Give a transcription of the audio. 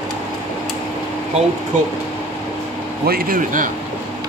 Hold cup. What are you doing now?